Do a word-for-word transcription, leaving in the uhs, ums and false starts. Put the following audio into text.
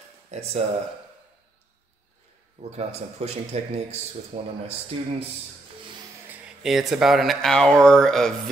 It's uh, working on some pushing techniques with one of my students. It's about an hour of